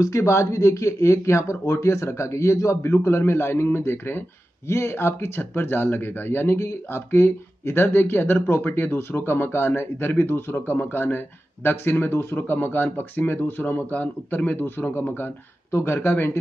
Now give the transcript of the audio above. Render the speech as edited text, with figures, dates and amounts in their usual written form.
उसके बाद भी देखिए एक यहाँ पर OTS रखा गया। ये जो आप ब्लू कलर में लाइनिंग में देख रहे हैं, ये आपकी छत पर जाल लगेगा। यानी कि आपके इधर देखिए अदर प्रॉपर्टी है, दूसरों का मकान है, इधर भी दूसरों का मकान है, दक्षिण में दूसरों का मकान, पश्चिम में दूसरों का मकान, उत्तर में दूसरों का मकान। तो घर का।